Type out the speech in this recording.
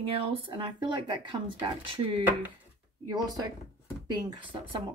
Else, and I feel like that comes back to you're also being somewhat